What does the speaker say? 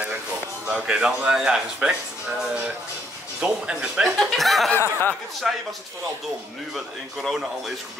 Dat klopt. Nou, oké, dan ja, respect. Dom en respect. Toen ik het zei was het vooral dom. Nu wat in corona al is gebeurd.